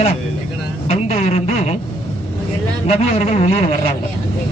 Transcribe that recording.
அங்க இருந்து நபி அவர்கள் வெளியே வர்றாங்க.